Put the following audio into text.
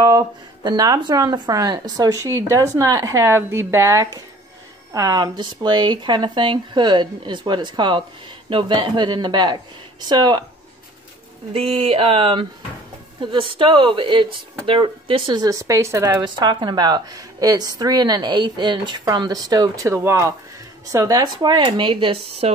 The knobs are on the front, so she does not have the back display kind of thing. Hood is what it's called. No vent hood in the back. So the stove, it's there. This is a space that I was talking about. It's 3 1/8 inch from the stove to the wall. So that's why I made this so